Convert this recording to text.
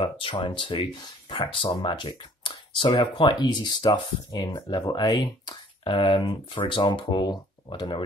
Trying to practice our magic. So we have quite easy stuff in level A. For example, I don't know.